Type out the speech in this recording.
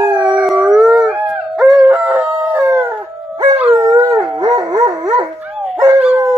(no speech)